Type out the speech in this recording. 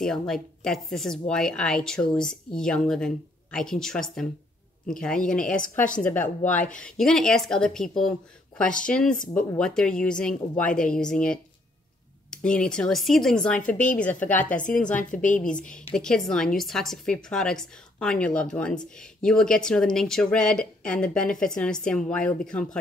Like this is why I chose Young Living. I can trust them. Okay, you're going to ask questions about why. You're going to ask other people questions, but what they're using, why they're using it. You need to know the Seedlings line for babies. I forgot that. Seedlings line for babies, the kids line. Use toxic-free products on your loved ones. You will get to know the Ningxia Red and the benefits and understand why it will become part